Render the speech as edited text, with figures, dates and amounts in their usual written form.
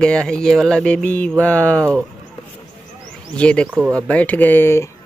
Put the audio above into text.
गया है ये वाला बेबी, वाह ये देखो अब बैठ गए।